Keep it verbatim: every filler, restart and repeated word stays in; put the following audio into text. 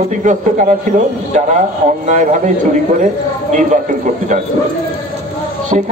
ক্ষতিগ্রস্ত কারা ছিল? যারা অন্যায়ভাবে চুরি করে নির্বাচন করতে যাচ্ছিল। সেখানে।